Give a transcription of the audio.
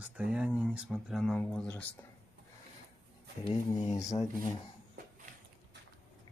Состоянии, несмотря на возраст. Передние и задние.